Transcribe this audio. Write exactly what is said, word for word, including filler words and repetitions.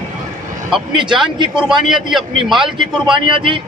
अपनी जान की कुर्बानियाँ दी, अपनी माल की कुर्बानियाँ दी।